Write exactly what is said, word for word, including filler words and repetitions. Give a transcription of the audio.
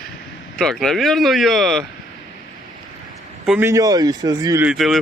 Так, наверное, я поміняюся з Юлією телефоном.